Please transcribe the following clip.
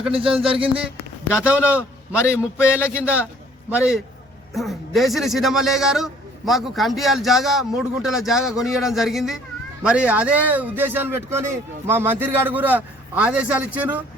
ప్రకటించడం జరిగింది. గతంలో మరి 30 ఏళ్ల కింద మరి దేశిని చిన్నమల్లయ్య గారు మాకు కమిటీయాల జాగా 3 గుంటల జాగా కొనియడం జరిగింది. మరి అదే ఉద్దేశాన్ని పెట్టుకొని మా మంత్రి గారు కూడా ఆదేశాలు ఇచ్చారు.